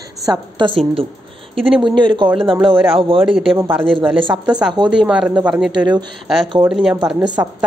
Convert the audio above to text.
സപ്തസിന്ധു. ഇതിന് മുന്നേ ഒരു കോളിൽ നമ്മൾ ഒരു വേർഡ് കിട്ടിയപ്പം പറഞ്ഞിരുന്നു അല്ലേ, സപ്ത സഹോദരിമാർ എന്ന് പറഞ്ഞിട്ടൊരു കോഡിൽ ഞാൻ പറഞ്ഞു സപ്ത.